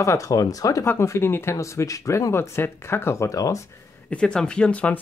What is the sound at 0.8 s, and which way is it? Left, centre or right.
Speech, left.